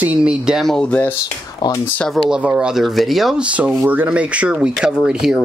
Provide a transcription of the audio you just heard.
Seen me demo this on several of our other videos, so we're going to make sure we cover it here.